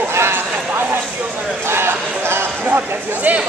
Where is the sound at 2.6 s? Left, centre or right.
Right.